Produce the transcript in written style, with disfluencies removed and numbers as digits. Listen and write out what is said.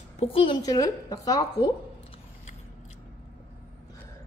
볶음 김치를 딱 싸갖고.